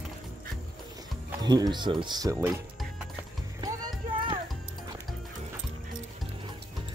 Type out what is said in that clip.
You're so silly.